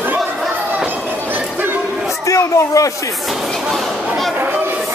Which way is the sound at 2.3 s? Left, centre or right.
Left.